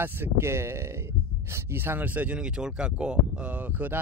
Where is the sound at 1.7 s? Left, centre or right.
Right.